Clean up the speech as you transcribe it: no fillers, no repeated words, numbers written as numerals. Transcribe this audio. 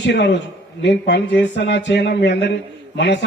ఆ రోజు నేను పని చేస్తానా చేయనా మీ అందరి మనస.